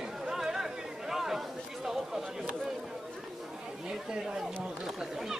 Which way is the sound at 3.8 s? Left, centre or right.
Centre.